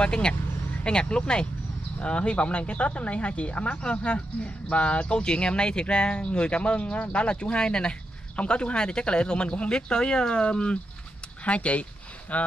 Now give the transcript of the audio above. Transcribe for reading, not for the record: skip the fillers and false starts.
Cái ngặt lúc này. Hy vọng là cái Tết năm nay hai chị ấm áp hơn ha. Và câu chuyện ngày hôm nay thiệt ra người cảm ơn đó là chú Hai này nè. Không có chú Hai thì chắc có lẽ tụi mình cũng không biết tới hai chị.